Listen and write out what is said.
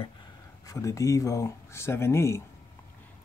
For the Devo 7E.